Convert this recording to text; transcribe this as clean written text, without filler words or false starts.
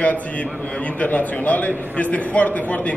Internaționale. Este foarte, foarte